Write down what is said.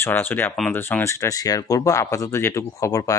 সরাসরি আপনাদের সঙ্গে সেটা শেয়ার করব। আপাতত যেটুকু খবর পাওয়া